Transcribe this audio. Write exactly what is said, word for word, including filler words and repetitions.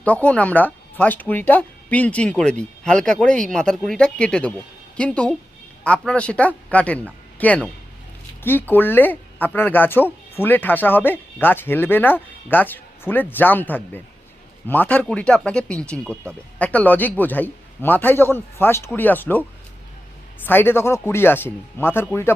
তখন আমরা ফার্স্ট কুড়িটা পিঞ্চিং করে দিই, হালকা করে এই মাথার কুড়িটা কেটে দেবো। কিন্তু আপনারা সেটা কাটেন না কেন? কি করলে আপনার গাছও ফুলে ঠাসা হবে, গাছ হেলবে না, গাছ ফুলের জাম থাকবে? মাথার কুড়িটা আপনাকে পিঞ্চিং করতে হবে। একটা লজিক বোঝাই, মাথায় যখন ফার্স্ট কুড়ি আসলো, সাইডে তখনও কুড়ি আসেনি, মাথার কুড়িটা।